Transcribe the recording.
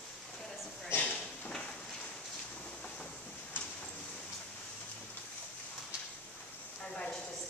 Let us pray. I invite you to